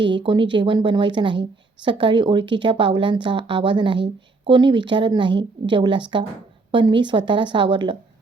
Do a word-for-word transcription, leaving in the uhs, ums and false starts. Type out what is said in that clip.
कोणी जेवण बनवायचं नाही. सकाळी ओळखीच्या पावलांचा आवाज नाही. कोणी विचारत नाही, जेवलास का? पण मी स्वतःला सावरलं.